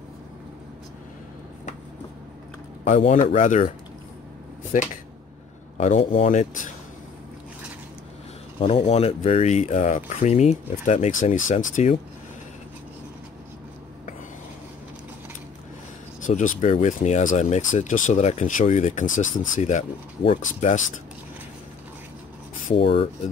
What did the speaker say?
I want it rather thick. I don't want it very creamy, if that makes any sense to you. So just bear with me as I mix it, just so that I can show you the consistency that works best for